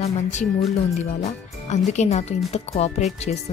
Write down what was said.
మంచి మూడ్లో ఉంది వాళ్ళ, అందుకే నాతో ఇంత కోఆపరేట్ చేస్తుంది.